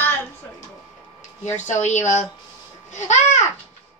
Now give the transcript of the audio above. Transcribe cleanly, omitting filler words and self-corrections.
I'm so evil. You're so evil. Ah!